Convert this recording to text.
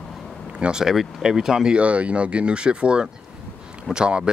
You know, so every time he, you know, get new shit for it, I'm gonna try my best.